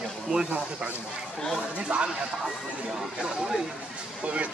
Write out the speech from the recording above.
摸一下会打你吗？你打你打死你啊！会不会？